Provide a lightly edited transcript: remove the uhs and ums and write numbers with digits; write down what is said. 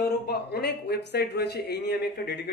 বা অনেক ওয়েবসাইট রয়েছে। এই নিয়ে আমি একটা ডেডিকেটেড